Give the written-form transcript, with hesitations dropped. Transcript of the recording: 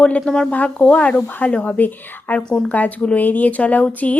করলে তোমার ভাগ্য আরও ভালো হবে আর কোন কাজগুলো এড়িয়ে চলা উচিত।